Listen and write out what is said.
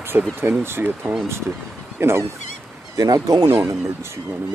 Have a tendency at times to, you know, they're not going on an emergency run. And